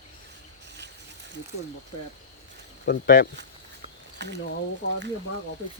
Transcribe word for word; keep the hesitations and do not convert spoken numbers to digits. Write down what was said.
อยู่ต้นบักแปบ ต้นแป๊บ นี่หนอก่อนเนี่ยมาออกไป